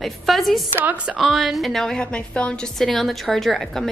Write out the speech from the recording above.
My fuzzy socks on, and now I have my phone just sitting on the charger. I've got my